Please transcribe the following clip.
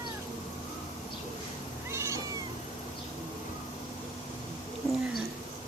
เนี่ยค่ะ